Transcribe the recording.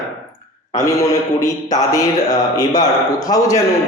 আমি মনে করি তাদের এবার কোথাও যেন।